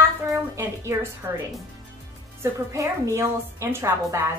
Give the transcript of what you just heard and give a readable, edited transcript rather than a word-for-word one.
Bathroom and ears hurting. So prepare meals and travel bags.